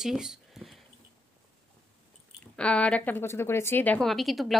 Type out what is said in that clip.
আর একটা আমি পছন্দ করেছি। দেখো আমি কিন্তু।